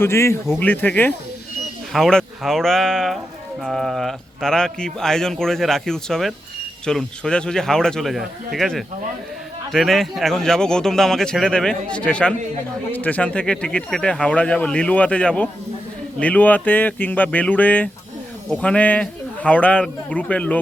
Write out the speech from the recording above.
সোজাসুজি হুগলি থেকে হাওড়া। হাওড়া তারা কি আয়োজন করেছে রাখি উৎসবের, চলুন সোজাসুজি হাওড়া চলে যায়, ঠিক আছে? ট্রেনে এখন যাব, গৌতম দা আমাকে ছেড়ে দেবে স্টেশন। স্টেশন থেকে টিকিট কেটে হাওড়া যাব, লিলুয়াতে যাব। লিলুয়াতে কিংবা বেলুড়ে, ওখানে হাওড়ার গ্রুপের লোক।